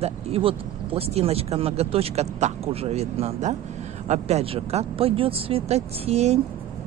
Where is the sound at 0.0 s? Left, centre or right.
Right.